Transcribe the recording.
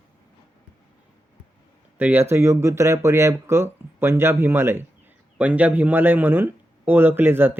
तर याचं योग्य उत्तर आहे पर्याय क, पंजाब हिमालय. पंजाब हिमालय म्हणून ओळखले जाते.